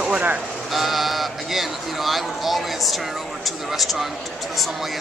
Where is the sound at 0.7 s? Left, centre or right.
Centre.